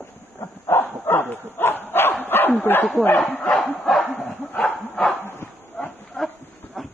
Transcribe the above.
こっちもこうこう。